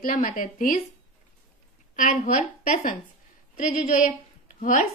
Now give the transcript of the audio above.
એટલા માટે these are her passions. ત્રીજું જોઈએ, હર.